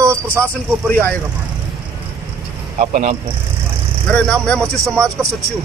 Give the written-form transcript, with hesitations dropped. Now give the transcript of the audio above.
प्रशासन के ऊपर ही आएगा। आपका नाम था? मेरा नाम, मैं मसीह समाज का सचिव।